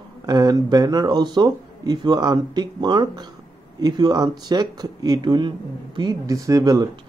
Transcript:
And banner also, if you untick mark, if you uncheck, it will be disabled.